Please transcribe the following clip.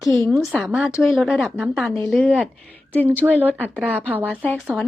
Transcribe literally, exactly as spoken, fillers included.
ขิงสามารถช่วยลดระดับน้ำตาลในเลือด จึงช่วยลดอัตราภาวะแทรกซ้อน